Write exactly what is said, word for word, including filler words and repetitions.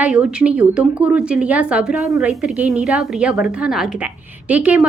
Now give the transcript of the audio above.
ಯೋಜನೆಯು ತುಮಕೂರು ಜಿಲ್ಲೆಯ ಸಾವಿರಾರು ರೈತರಿಗೆ ನೀರಾವರಿಯ ವರದಾನ ಆಗಿದೆ. ಟಿಕೆ.